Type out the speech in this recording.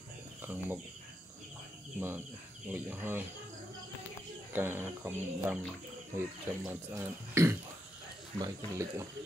ខាងមុខបាទលិចអស់ហើយការខំដាំរៀបចំបានស្អាតបែរជាលិចអស់។